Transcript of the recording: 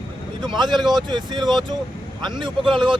ఇటు మాదిగలు కావచ్చు, ఎస్సీలు కావచ్చు, అన్ని ఉపకులాలు కావచ్చు.